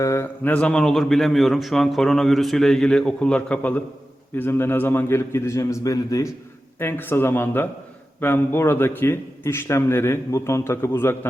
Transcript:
Ne zaman olur bilemiyorum. Şu an koronavirüsüyle ilgili okullar kapalı. Bizim de ne zaman gelip gideceğimiz belli değil. En kısa zamanda ben buradaki işlemleri buton takıp uzaktan